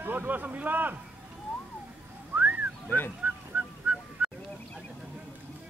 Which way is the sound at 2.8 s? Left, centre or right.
Left.